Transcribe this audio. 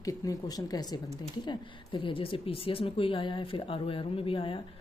कितने क्वेश्चन कैसे बनते हैं, ठीक है। देखिए जैसे PCS में कोई आया है, फिर RO में भी आया।